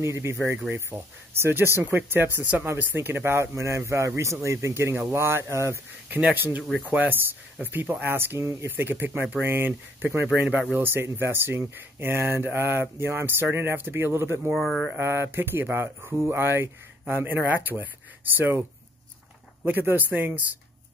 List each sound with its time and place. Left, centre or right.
0.0 s speech: right
6.0 s speech: right
8.6 s speech: right
14.5 s speech: centre
15.0 s speech: right